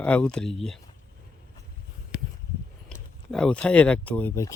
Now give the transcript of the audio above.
આ ઉતરી ગયા. આવું થાય રાખતું હોય ભાઈ.